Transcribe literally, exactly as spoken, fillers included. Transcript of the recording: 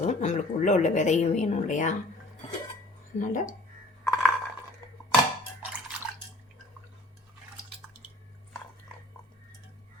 நம்மளுக்கு உள்ளே உள்ள விதையும் வேணும் இல்லையா? அதனால்.